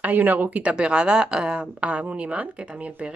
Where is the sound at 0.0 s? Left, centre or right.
Right.